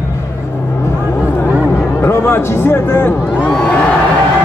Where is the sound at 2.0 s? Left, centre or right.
Left.